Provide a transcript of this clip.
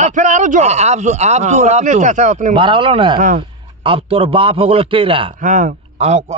फिर आरो जोड़। आप सुन, आप सुन। चाचा, उतने बारा होलो ना। हाँ। अब तोर बाप हो गेलो तेरा। हाँ।